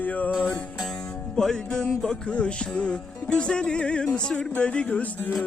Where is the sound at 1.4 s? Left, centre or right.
Centre.